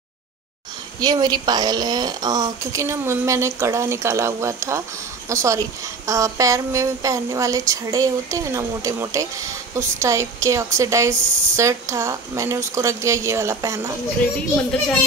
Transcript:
ये मेरी पायल है, क्योंकि ना मैंने कड़ा निकाला हुआ था, सॉरी पैर में पहनने वाले छड़े होते हैं ना मोटे मोटे, उस टाइप के ऑक्सीडाइज सेट था, मैंने उसको रख दिया, ये वाला पहना। रेडी मंदिर जाने।